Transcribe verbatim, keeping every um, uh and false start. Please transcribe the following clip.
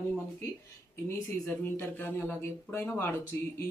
మనకి any season, winter కానీ అలాగే ఎప్పుడైనా వాడచ్చు. ఈ.